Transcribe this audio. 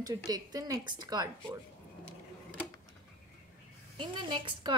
To take the next cardboard. In the next